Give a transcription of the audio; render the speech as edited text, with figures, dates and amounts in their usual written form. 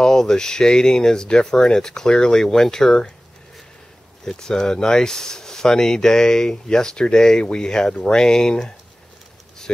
The shading is different. It's clearly winter. It's a nice sunny day. Yesterday we had rain, so